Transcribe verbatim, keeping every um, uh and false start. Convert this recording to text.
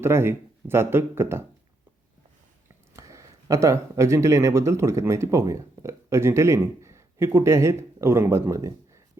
उत्तर आहे जातक कथा. आता अजिंठा लेण्याबद्दल थोडक्यात माहिती पाहूया. अजिंठा लेणी हे कुठे आहेत? औरंगाबादमध्ये.